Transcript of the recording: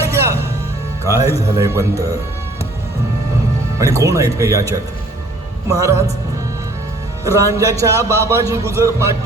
द्या. काय झालंय पंत? आणि कोण आहेत का याच्यात? महाराज, रांजाच्या बाबाजी गुजर पाटील.